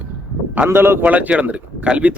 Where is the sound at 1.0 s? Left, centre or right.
Right.